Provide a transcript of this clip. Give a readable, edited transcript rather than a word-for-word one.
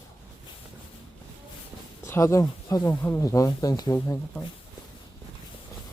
사정 하면서 전했던 기억 생각하면.